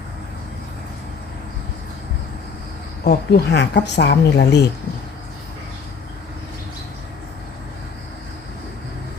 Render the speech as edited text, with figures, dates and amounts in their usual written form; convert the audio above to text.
ออกอยู่5กับ3นี่ละเลข